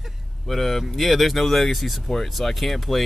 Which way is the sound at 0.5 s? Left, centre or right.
Centre.